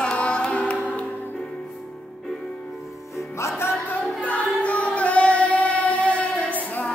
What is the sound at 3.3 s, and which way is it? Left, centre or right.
Music, left.